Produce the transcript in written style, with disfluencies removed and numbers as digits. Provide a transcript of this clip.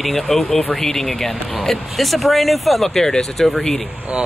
Overheating again. Oh. This is a brand new phone. Look, there it is. It's overheating. Oh.